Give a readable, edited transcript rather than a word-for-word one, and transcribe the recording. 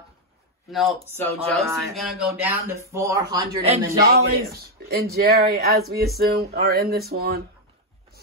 Nope. So Josie's gonna go down to 400 in the negatives. And Jerry, as we assume, are in this one.